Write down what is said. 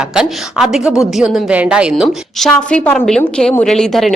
അധിക ബുദ്ധിയൊന്നും വേണ്ട എന്നും ഷാഫി പറമ്പിലും കെ മുരളീധരനും.